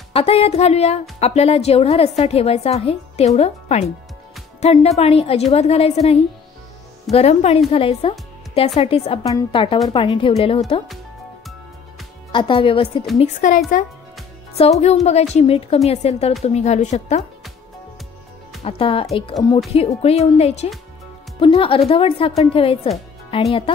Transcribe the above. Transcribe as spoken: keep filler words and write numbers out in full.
आता यात घालूया आपल्याला जेवढा रस्सा ठेवायचा आहे तेवढं पाणी. थंड पाणी अजिबात घालायचं नाही, गरम पाणीच घालायचं. त्यासाठीच आपण ताटावर पाणी ठेवलेलं होतं. आता व्यवस्थित मिक्स करायचा. चव घेऊन बघायची, मीठ कमी असेल तर तुम्ही घालू शकता. आता एक मोठी उकळी येऊन द्यायची. पुन्हा अर्धवट झाकण ठेवायचं आणि आता.